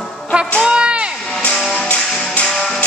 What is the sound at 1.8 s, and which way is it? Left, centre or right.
Music, left.